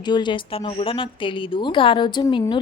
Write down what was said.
Schedule చేస్తానో కూడా నాకు తెలీదు. ఇంకా ఆ రోజు మిన్ను.